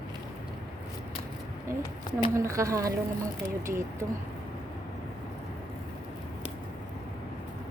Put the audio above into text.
Ay, naman nakahalo naman kayo dito.